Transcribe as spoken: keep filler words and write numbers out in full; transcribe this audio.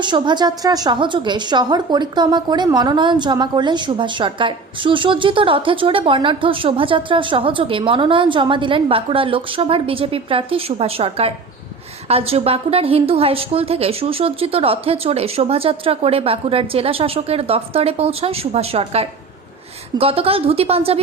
শোভাযাত্রা সহযোগে শহর পরিক্রমা করে মনোনয়ন জমা করলেন সুভাষ সরকার। সুসজ্জিত রথে চড়ে বর্ণাঢ্য শোভাযাত্রার সহযোগে মনোনয়ন জমা দিলেন বাঁকুড়া লোকসভার বিজেপি প্রার্থী সুভাষ সরকার। আজ বাঁকুড়ার হিন্দু হাইস্কুল থেকে সুসজ্জিত রথে চড়ে শোভাযাত্রা করে বাঁকুড়ার জেলা শাসকের দফতরে পৌঁছান সুভাষ সরকার। গতকাল ধুতি পাঞ্জাবি।